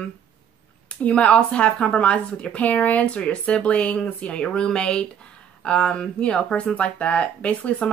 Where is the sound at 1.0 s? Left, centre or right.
Centre.